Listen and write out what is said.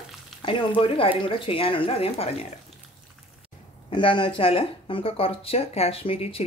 അതിന് മുമ്പ് ഒരു കാര്യം കൂടെ ചെയ്യാനുണ്ട്, അത് ഞാൻ പറഞ്ഞുതരാം. എന്താണെന്ന് വെച്ചാൽ നമുക്ക് കുറച്ച് കാശ്മീരി ചില്ലി.